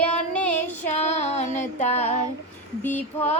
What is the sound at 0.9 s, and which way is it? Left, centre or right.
Child singing, left.